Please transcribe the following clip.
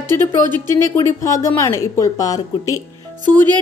മറ്റൊരു പ്രോജക്റ്റിന്റെ കൂടി ഭാഗമാണ് ഇപ്പോൾ പാറുക്കുട്ടി. സൂര്യ.